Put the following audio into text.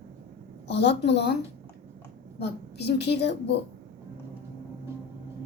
Alak mı lan? Bak bizimki de bu.